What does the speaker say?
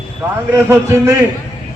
కాంగ్రెస్ వచ్చింది.